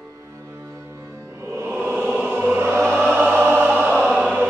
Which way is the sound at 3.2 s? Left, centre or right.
Right.